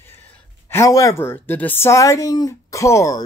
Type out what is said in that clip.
However, the deciding card